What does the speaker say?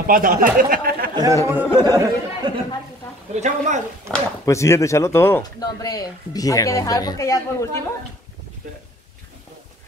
Pata. Pero echamos más. Pues sí, de echarlo todo. No, hombre. Bien, hay que dejar porque ya por último.